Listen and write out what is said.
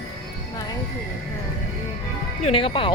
ไม้ถู อยู่ในกระเป๋า